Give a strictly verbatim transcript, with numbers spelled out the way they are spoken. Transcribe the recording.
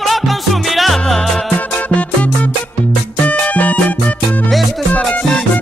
Con su mirada. Esto es para ti.